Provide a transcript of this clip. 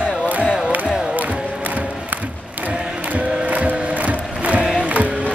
Ole, ole, ole.